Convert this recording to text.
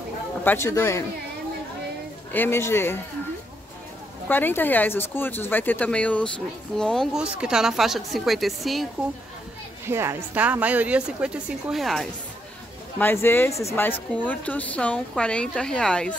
A partir do M. MG. R$ 40 os curtos, vai ter também os longos, que tá na faixa de R$ 55, tá? A maioria R$ 55. Mas esses mais curtos são R$ 40.